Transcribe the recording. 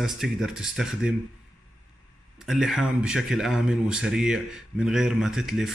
تقدر تستخدم اللحام بشكل آمن وسريع من غير ما تتلف.